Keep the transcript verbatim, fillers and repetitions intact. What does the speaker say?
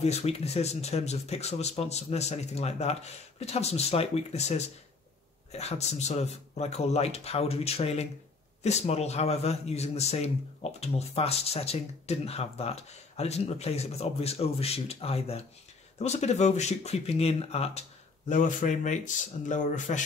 Obvious weaknesses in terms of pixel responsiveness, anything like that, but it had some slight weaknesses. It had some sort of what I call light powdery trailing. This model, however, using the same optimal fast setting, didn't have that, and it didn't replace it with obvious overshoot either. There was a bit of overshoot creeping in at lower frame rates and lower refresh